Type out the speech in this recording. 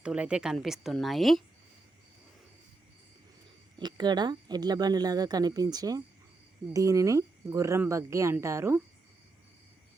అయితే కనిపిస్తున్నాయి. ఇక్కడ ఎడ్ల బండిలాగా కనిపించే దీనిని గుర్రం బగ్గి అంటారు.